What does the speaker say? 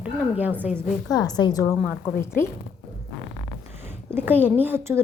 ನಮ್ಗೆ ಯಾವ ಸೈಜ್ ಬೇಕೋ ಆ ಸೈಜ್ ಒಳಗೆ ಮಾಡ್ಕೋಬೇಕ್ರಿ. ಇದಕ್ಕೆ ಎಣ್ಣೆ ಹಚ್ಚೋದ್ರ.